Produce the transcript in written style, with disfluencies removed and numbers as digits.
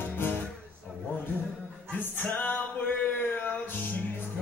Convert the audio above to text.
I wonder this time where she's